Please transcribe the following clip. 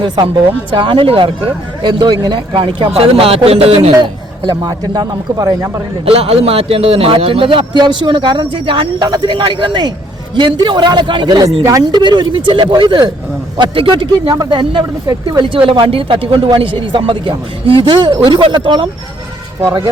ഒരു സംഭവം ചാനലുകാർക്ക് എന്തോ ഇങ്ങനെ കാണിക്കാൻ അത് പാടില്ല. കൊടുത്തിട്ടുണ്ട്. മാറ്റേണ്ടത് തന്നെയല്ലേ? അല്ല, മാറ്റണ്ടെന്ന് നമുക്ക് പറയാം. ഞാൻ പറഞ്ഞില്ലേ, അല്ല, അത് മാറ്റേണ്ടത് തന്നെയല്ലേ? മാറ്റേണ്ടത് അത്യാവശ്യമാണ്. കാരണം വെച്ചാൽ രണ്ടെണ്ണത്തിനും കാണിക്കണമെന്നേ. എന്തിനും ഒരാളെ കാണിക്കണം? രണ്ടുപേരും ഒരുമിച്ചല്ലേ പോയത്. ഒറ്റയ്ക്ക് ഒറ്റയ്ക്ക് ഞാൻ പറഞ്ഞ എന്നെ ഇവിടുന്ന് കെട്ടി വലിച്ച പോലെ വണ്ടിയിൽ തട്ടിക്കൊണ്ട് പോവാണെങ്കിൽ ശരി, സമ്മതിക്കാം. ഇത് ഒരു കൊല്ലത്തോളം പുറകെ.